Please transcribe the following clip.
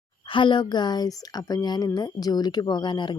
Hello guys, അപ്പം ഞാനിന്ന് ജോലിക്ക് പോകാൻ ഇറങ്ങി.